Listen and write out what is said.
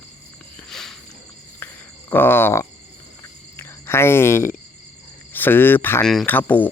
ก็ ให้ ซื้อพันธุ์ข้าวปลูก